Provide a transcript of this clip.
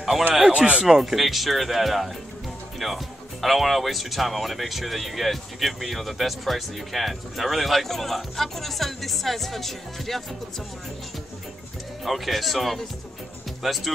I want to make sure that you know, I don't want to waste your time. I want to make sure that you give me, you know, the best price that you can, because I really like them a lot. I couldn't sell this size for 300. You have to put some more on it. Okay, so let's do.